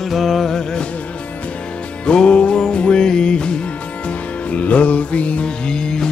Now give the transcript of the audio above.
I go away loving you?